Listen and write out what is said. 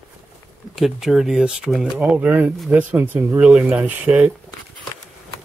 Get dirtiest when they're older. This one's in really nice shape.